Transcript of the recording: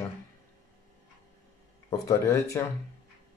Повторяйте.